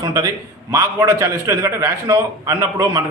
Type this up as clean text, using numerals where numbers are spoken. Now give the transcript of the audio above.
ఉంటుంది. మాకు కూడా చాలా ఇష్టం. ఎందుకంటే రేషన్ అన్నప్పుడు మనకు.